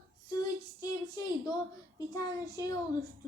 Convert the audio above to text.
Switch diye bir şey, bir tane şey oluştu.